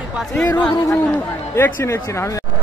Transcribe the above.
ए रुक रुक रुक रुक, एकछिन एकछिन, हामी।